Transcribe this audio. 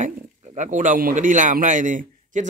Các cô đồng mà cứ đi làm này thì chết.